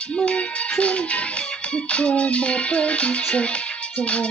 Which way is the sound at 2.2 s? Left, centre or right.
Left.